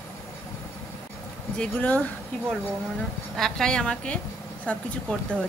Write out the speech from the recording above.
যেগুলো কি বলবো, মানে একাই আমাকে সব কিছু করতে হচ্ছে।